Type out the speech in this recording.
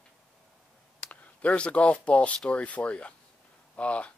There's the golf ball story for you.